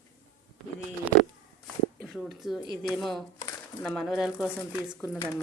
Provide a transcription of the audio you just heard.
ఇది ఫ్రూట్స్. ఇదేమో నా మనవరాల కోసం తీసుకున్నది.